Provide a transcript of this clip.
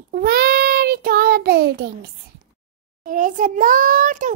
Very tall buildings. There is a lot of